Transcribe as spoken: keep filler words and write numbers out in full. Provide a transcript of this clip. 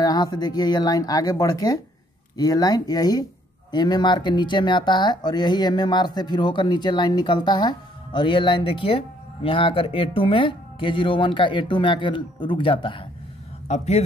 यहाँ से देखिए ये लाइन आगे बढ़ के ये लाइन यही M M R के नीचे में आता है और यही M M R से फिर होकर नीचे लाइन निकलता है। और ये लाइन देखिए यहाँ आकर ए टू में के जीरो वन का ए टू में आकर रुक जाता है। और फिर।